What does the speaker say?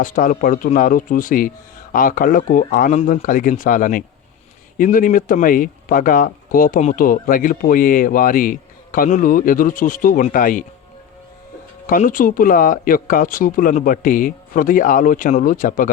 కష్టాలు పడుతున్నారో చూసి ఆ కళ్లకు ఆనందం కలిగించాలని. ఇందు నిమిత్తమై పగ కోపముతో రగిలిపోయే వారి కనులు ఎదురు చూస్తూ ఉంటాయి. కనుచూపుల యొక్క చూపులను బట్టి హృదయ ఆలోచనలు చెప్పగలరు.